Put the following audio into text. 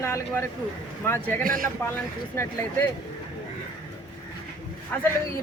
4 వరకు మా జగనన్న పాలన చూసినట్లయితే అసలు ఈ